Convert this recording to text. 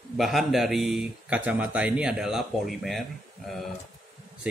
Bahan dari kacamata ini adalah polimer.